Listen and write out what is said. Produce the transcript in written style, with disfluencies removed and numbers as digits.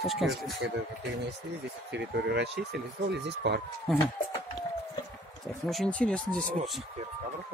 Ташкентский. Когда перенесли здесь территорию, расчистили, сделали здесь парк. Ага. Так, ну очень интересно здесь. Вот.